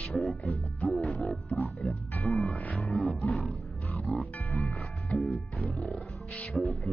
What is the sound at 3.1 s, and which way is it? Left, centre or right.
Wild animals, left.